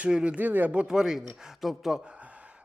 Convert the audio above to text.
Людини або тварини. Тобто